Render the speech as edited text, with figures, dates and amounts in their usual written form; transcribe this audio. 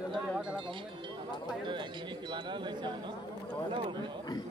1 minute কিবা এটা লৈছে আৰু ন?